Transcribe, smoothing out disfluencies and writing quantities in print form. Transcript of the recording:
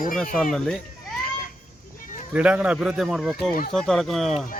3ನೇ ಸಾಲಿನಲ್ಲಿ ಕ್ರೀಡಾಂಗಣ ಅಭಿವೃದ್ಧಿ ಮಾಡಬೇಕು. ಹುಣಸೂರು ತಾಲೂಕಿನ.